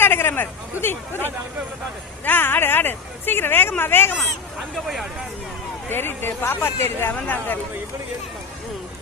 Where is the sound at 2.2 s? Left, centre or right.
Left.